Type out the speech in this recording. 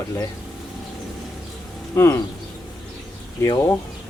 ดเลย เดี๋ยว